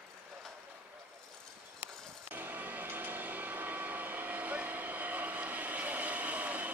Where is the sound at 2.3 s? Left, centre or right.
Right.